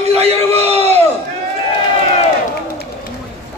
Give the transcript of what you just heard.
여러분!